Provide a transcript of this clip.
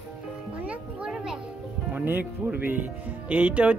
অনেক পড়বে, অনেক পড়বে। এইটা।